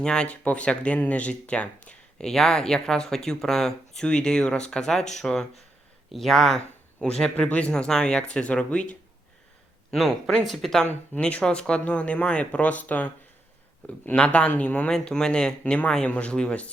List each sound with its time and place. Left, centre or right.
0.0 s speech: centre
0.3 s speech: left; by 6.6 s centre
7.0 s speech: centre
9.9 s speech: centre
11.1 s speech: left
14.8 s speech: centre
15.6 s speech: left